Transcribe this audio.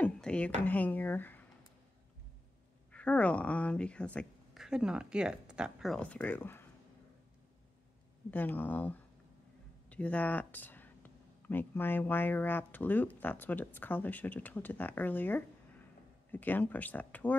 That you can hang your pearl on, because I could not get that pearl through. Then I'll do that, make my wire wrapped loop. That's what it's called. I should have told you that earlier. Again, push that towards.